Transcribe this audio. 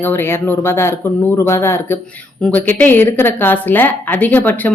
ஒரு 200 ரூபா தான் இருக்குது, 100 ரூபா தான் இருக்குது. உங்ககிட்ட இருக்கிற காசில் அதிகபட்சம்.